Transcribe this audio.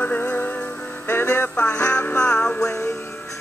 And if I have my way.